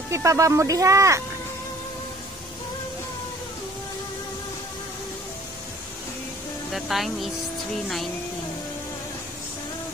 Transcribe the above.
Pa ba mo diha? The time is 3:19.